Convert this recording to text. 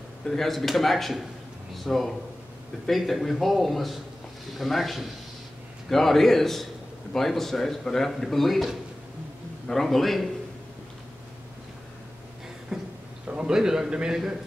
But it has to become action. So the faith that we hold must become action. God is, the Bible says, but I have to believe it. If I don't believe it, if I don't believe it, it doesn't do me any good.